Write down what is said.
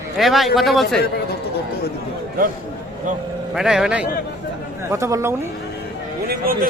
এ ভাই, কত বলছে? হয় নাই, হয় নাই। কত বললো উনি? উনি বলতে।